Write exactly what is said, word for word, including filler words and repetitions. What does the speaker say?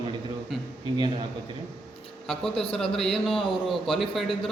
ಮಾಡಿದ್ರು, ಹಿಂಗೇನಾರ ಹಾಕೋತೀರಿ? ಹಾಕೋತೇವೆ ಸರ್. ಅಂದ್ರೆ ಏನು ಅವರು ಕ್ವಾಲಿಫೈಡ್ ಇದ್ರೆ.